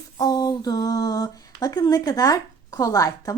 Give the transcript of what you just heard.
Oldu. Bakın ne kadar kolay. Tamam.